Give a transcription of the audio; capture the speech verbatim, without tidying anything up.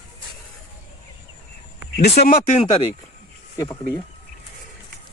दिसंबर तीन तारीख, ये पकड़िए।